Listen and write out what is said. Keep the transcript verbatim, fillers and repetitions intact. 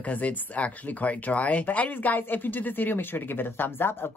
Because it's actually quite dry. But anyways, guys, if you did this video, make sure to give it a thumbs up. Of